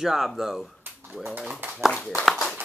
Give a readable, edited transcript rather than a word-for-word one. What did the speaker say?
Job, though, Willie. Thank you.